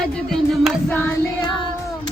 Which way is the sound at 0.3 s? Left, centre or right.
Centre.